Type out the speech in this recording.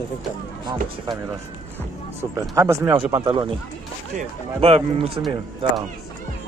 Mamă, ce fain miros. Super. Hai bă să-mi iau și pantalonii. Ce? Bă, mulțumim, da.